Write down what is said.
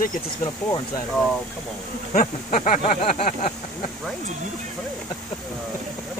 Tickets, it's going to pour on Saturday. Oh, come on. Rain's a beautiful thing.